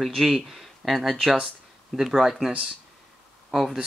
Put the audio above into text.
3G and adjust the brightness of the